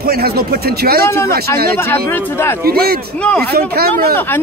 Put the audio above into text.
Point has no potentiality of rationality. I never agreed to that. You did. No, it's on camera. No.